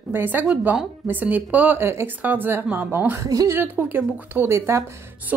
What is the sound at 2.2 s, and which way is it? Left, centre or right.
Speech, right.